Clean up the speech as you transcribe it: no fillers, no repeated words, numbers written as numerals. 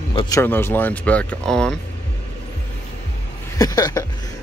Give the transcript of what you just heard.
Let's turn those lines back on.